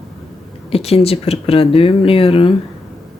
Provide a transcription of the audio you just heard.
İkinci pırpıra düğümlüyorum.